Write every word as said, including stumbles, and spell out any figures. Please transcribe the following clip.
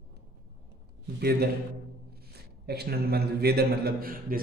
Weather, external मतलब weather मतलब जैसे।